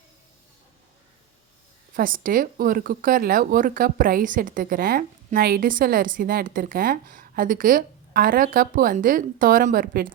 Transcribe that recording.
First ஒரு குக்கரில் 1 cup rice எடுத்துக்கிறேன். நான் இடிசல் அரிசி தான் எடுத்திருக்கேன். அதுக்கு அரை கப் வந்து துவரம்பருப்பு.